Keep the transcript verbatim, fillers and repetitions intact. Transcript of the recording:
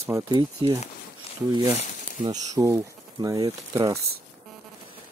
Смотрите, что я нашел на этот раз.